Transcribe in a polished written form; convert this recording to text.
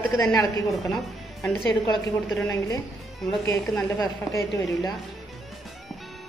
തന്നെ ഇളക്കി കൊടുക്കണം. രണ്ട് സൈഡും ഇളക്കി കൊടുത്തിട്ടുണ്ടെങ്കിൽ നമ്മുടെ കേക്ക് നല്ല പെർഫെക്റ്റ് ആയിട്ട് വരില്ല.